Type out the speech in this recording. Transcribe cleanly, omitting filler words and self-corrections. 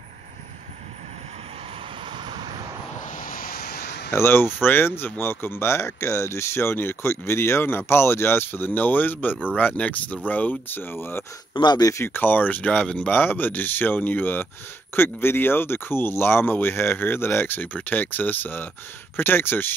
Hello friends, and welcome back. Just showing you a quick video, and I apologize for the noise, but we're right next to the road, so there might be a few cars driving by, but just showing you a quick video of the cool llama we have here that actually protects us, protects our